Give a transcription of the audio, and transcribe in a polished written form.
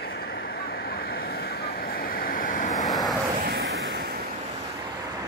(no speech)